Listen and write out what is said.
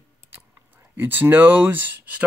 Its nose